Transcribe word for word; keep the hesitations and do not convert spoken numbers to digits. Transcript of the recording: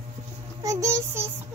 This is.